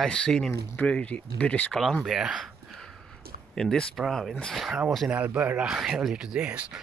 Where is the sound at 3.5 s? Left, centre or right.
Centre.